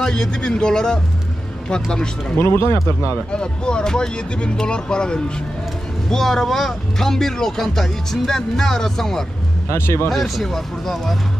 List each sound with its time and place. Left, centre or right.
0.0 s speech: centre
2.3 s speech: left
3.3 s speech: centre
6.0 s speech: centre
10.0 s speech: centre